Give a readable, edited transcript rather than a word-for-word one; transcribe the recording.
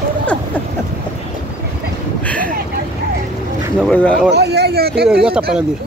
No, pues, ya está para mí.